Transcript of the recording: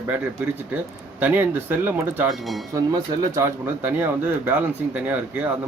பேட்டரியை பிரிச்சுட்டு தனியாக இந்த செல்லை மட்டும் சார்ஜ் பண்ணணும். ஸோ இந்த மாதிரி செல்லை சார்ஜ் பண்ணுறது தனியாக வந்து பேலன்சிங் தனியாக இருக்குது. அந்த.